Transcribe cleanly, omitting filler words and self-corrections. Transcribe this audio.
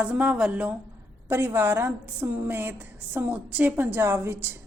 ملازماں ولوں پریواراں سمیت سموچے پنجاب وچ۔